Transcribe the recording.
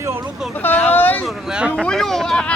อยู่ลูกสูบถึงแล้วลูกสูบถึงแล้ว รู้อยู่อ่ะ